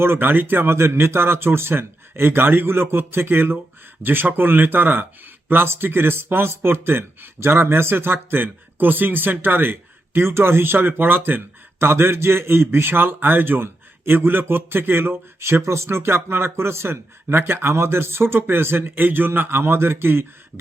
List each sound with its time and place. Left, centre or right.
0.0 s speech: right